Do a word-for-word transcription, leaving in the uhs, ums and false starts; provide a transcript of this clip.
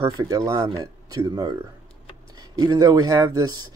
Perfect alignment to the motor. Even though we have this